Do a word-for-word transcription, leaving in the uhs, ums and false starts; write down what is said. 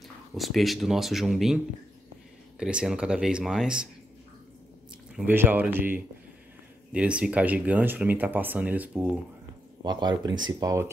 Os peixes do nosso jumbim crescendo cada vez mais. Não vejo a hora de deles ficar gigantes, para mim tá passando eles pro o aquário principal aqui.